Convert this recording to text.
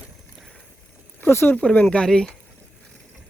প্রচুর পরিমাণ গাড়ি।